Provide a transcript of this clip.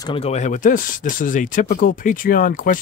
Going to go ahead with this. This is a typical Patreon question.